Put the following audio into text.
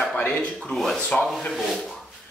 A parede crua, só no reboco.